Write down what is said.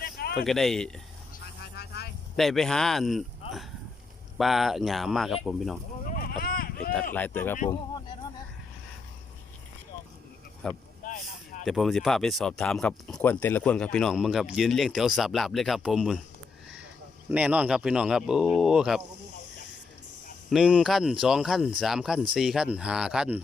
เพิ่นก็ได้ไปหาอัน ปลาหยามากครับผมพี่น้องครับไปตัดหลายเตอครับผม ครับ เดี๋ยวผมสิพาไปสอบถามครับควรเต้นละควรครับพี่น้องมึงครับยืนเลี้ยงแถวสับลาบเลยครับผมมึง แน่นอนครับพี่น้องครับโอ้ครับ หนึ่งขั้นสองขั้นสามขั้นสี่ขั้นห้าขั้น